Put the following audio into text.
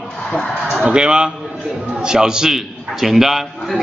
，OK 吗？小事简单。